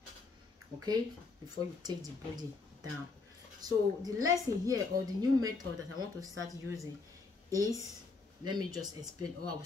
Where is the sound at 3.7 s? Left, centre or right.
Centre.